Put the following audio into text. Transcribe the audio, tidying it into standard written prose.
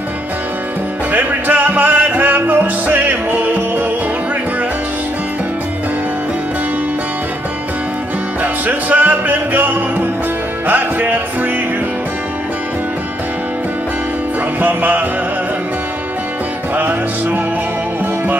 And every time I'd have those same old regrets. Now since I've been gone, I can't free you from my mind, my soul, my